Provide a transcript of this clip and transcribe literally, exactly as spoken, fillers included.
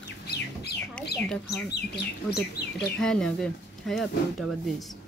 এটা খা, এটা ওইটা এটা খায় নে আগে, খাই আপনি ওইটা আবার দিস.